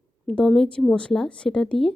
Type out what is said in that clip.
দমের যে মশলা সেটা দিয়ে।